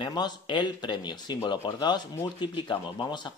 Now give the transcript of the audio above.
Tenemos el premio, símbolo por 2, multiplicamos. Vamos a